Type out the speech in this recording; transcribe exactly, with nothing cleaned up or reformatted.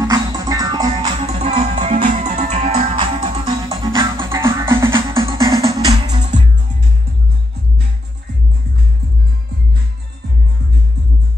(no speech)